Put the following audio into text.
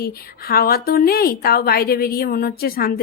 হাওয়া তো নেই, তাও বাইরে বেরিয়ে মনে হচ্ছে শান্তি।